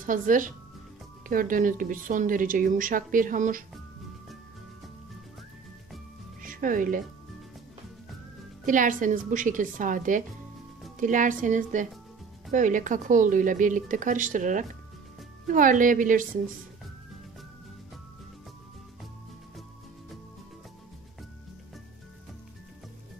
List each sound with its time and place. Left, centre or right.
0.0 s a woman's voice: right
6.4 s speech: right
8.6 s a woman's voice: right